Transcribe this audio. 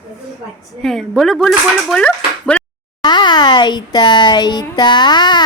হ্যাঁ, বলো বলো বলো বলো বলো। তাই তাই তাই।